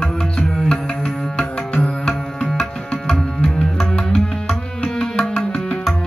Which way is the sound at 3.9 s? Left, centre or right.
Centre.